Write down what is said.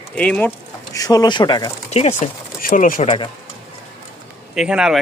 এই মোট 1600 টাকা, ঠিক আছে, 1600 টাকা। এখানে আরও।